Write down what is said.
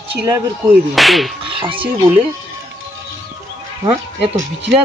চিলাবের কই দিন খাসি বলে। হ্যাঁ, এত বিচলা।